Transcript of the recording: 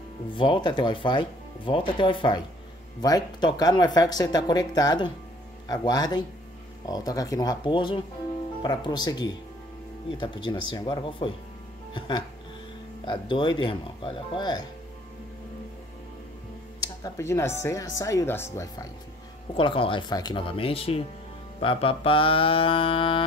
Volta até o Wi-Fi, volta até o Wi-Fi. Vai tocar no Wi-Fi que você está conectado. Aguardem. Ó, toca aqui no Raposo para prosseguir. Ih, tá pedindo assim agora? Qual foi? Tá doido, irmão? Olha qual é. Tá pedindo a senha, saiu do Wi-Fi. Vou colocar o Wi-Fi aqui novamente. Pá, pá, pá.